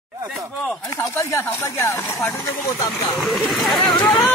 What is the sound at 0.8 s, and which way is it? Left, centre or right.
Speech, left.